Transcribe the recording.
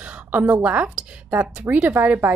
On the left, that 3 divided by